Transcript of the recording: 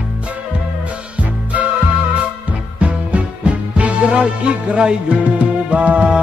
Igraj, igraj ljubav.